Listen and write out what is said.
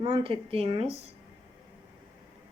Monte ettiğimiz.